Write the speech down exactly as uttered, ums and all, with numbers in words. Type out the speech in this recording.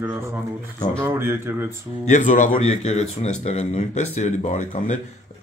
Գրախանութ, Զորավոր եկեղեցու եւ Զորավոր եկեղեցուն այստեղ են նույնպես, սիրելի բարեկամներ։